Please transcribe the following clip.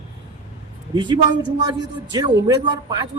બીજી બાજુ જોવા જઈએ તો જે ઉમેદવાર 5